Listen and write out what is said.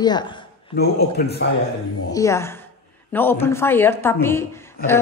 No open fire anymore. Iya. No open fire, tapi